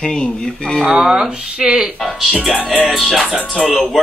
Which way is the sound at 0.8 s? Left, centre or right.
Right.